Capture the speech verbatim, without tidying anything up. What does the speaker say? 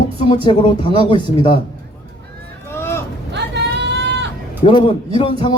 속수무책으로 당하고 있습니다. 여러분, 이런 상황.